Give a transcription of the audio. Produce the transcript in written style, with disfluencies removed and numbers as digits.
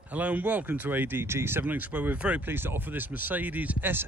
Hello and welcome to ADG 7 Links, where we're very pleased to offer this Mercedes.